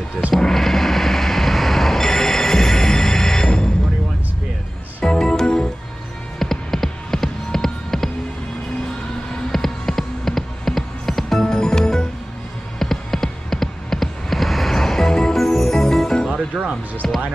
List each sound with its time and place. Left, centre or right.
0.4 s a sound: centre
5.0 s music: centre
9.5 s music: centre
12.7 s a sound: centre
16.5 s music: right
17.0 s music: centre